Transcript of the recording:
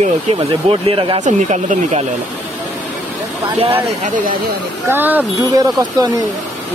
के भन्छ, बोट लिएर गएको छ, निकाल्नु त निकाल्यो होला। कहाँ डुबेर कस्तो अनि।